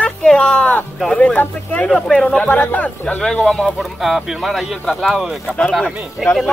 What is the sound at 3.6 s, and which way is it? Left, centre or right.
Speech, centre.